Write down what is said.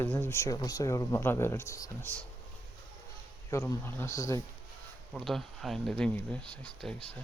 İstediğiniz bir şey olursa yorumlara belirtirsiniz. Yorumlarda siz de burada aynı dediğim gibi Seks Dergisi.